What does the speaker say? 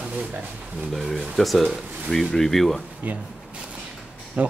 No diarrhea. Just a review. Yeah. No.